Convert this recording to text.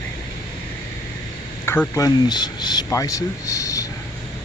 Kirkland's Spices.